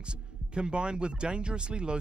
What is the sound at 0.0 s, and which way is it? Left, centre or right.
Speech, right.